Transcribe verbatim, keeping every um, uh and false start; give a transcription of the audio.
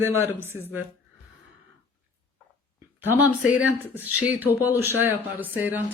Varım sizde. Tamam, Seyrent şey Topal uşağı yaparız. Seyrent.